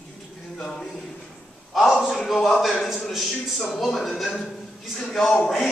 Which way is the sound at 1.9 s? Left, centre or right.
Centre.